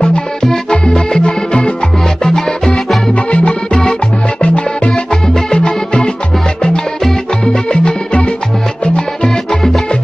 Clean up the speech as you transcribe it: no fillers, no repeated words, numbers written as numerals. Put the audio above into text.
(no speech)